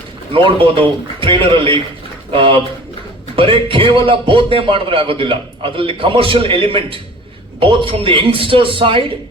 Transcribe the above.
ನೋಡ್ಬೋದು ಟ್ರೇಲರ್ ಅಲ್ಲಿ. ಬರೇ ಕೇವಲ ಬೋಧನೆ ಮಾಡಿದ್ರೆ ಆಗೋದಿಲ್ಲ. ಅದರಲ್ಲಿ commercial element both from the youngster side.